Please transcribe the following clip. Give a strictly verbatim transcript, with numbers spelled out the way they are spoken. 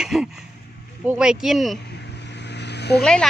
ปลูกไว้กิน ปลูกหลาย